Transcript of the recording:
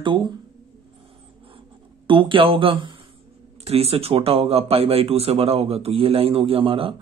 2 क्या होगा, 3 से छोटा होगा, पाई बाई 2 से बड़ा होगा, तो ये लाइन होगी हमारा।